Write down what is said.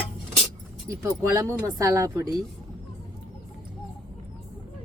இப்போ குழம்பு மசாலா பொடி.